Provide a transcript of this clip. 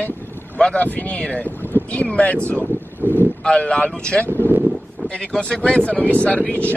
Vado a finire in mezzo all'alluce e di conseguenza non mi si arriccia.